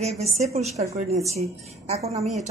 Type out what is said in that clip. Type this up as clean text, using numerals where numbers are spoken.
বেছে পরিষ্কার করে নিয়েছি। এখন আমি এটা